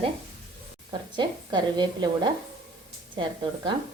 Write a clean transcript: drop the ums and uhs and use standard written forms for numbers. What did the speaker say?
കുറച്ച് കറിവേപ്പില കൂടെ ചേർത്ത് കൊടുക്കാം.